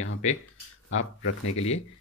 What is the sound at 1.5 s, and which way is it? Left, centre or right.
Speech, centre.